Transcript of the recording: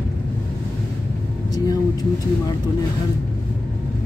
जी हाँ, ऊंची ऊंची इमारतों ने हर।